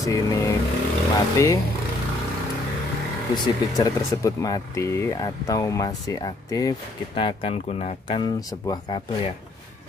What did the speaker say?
Ini mati, busi pijar tersebut mati atau masih aktif, kita akan gunakan sebuah kabel ya.